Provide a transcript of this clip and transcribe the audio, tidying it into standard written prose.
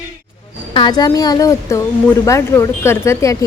आज आम्ही आलो होतो मुरबाड रोड, कर्जत या ठिकाणी.